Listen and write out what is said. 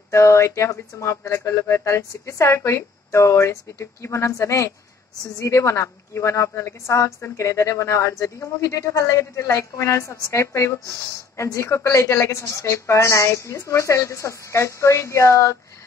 তো এতিয়া ভাবিছোঁ মই আপোনালোকৰ লগত এটা ৰেচিপি শ্বেয়াৰ কৰিম। তো ৰেচিপিটো কি বনাম জানে? চুজিৰে বনাম। কি বনাম আপোনালোকে চাওকচোন কেনেদৰে বনাওঁ। আৰু যদিহে মোৰ ভিডিঅ'টো ভাল লাগে তেতিয়া লাইক, কমেণ্ট আৰু ছাবস্ক্ৰাইব কৰিব। যিসকলে এতিয়ালৈকে ছাবস্ক্ৰাইব কৰা নাই, প্লিজ মোৰ চেনেলটো ছাবস্ক্ৰাইব কৰি দিয়ক।